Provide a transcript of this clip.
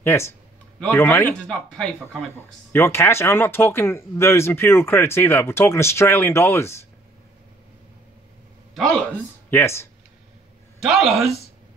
Yes. Your money? Lord Vader does not pay for comic books. Your cash? And I'm not talking those imperial credits either. We're talking Australian dollars. Dollars? Yes. Dollars?